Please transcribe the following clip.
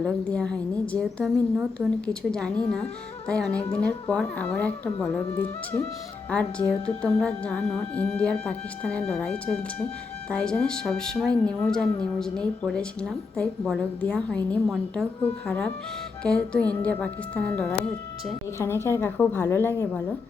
Blog দেওয়া হয়নি। যেহেতু আমি নতুন, কিছু জানি না, তাই অনেক দিনের পর আবার একটা ব্লগ দিচ্ছি। আর যেহেতু তোমরা জানো ইন্ডিয়ার পাকিস্তানের লড়াই চলছে, তাই জন্য সবসময় নিউজ আর নিউজ নিয়েই পড়েছিলাম, তাই ব্লগ দেওয়া হয়নি। মনটাও খুব খারাপ, যেহেতু ইন্ডিয়া পাকিস্তানের লড়াই হচ্ছে। এখানে কি আর কাকু ভালো লাগে বলো?